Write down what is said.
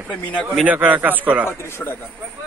মিনা করা কাজ করা। 3500 টাকা।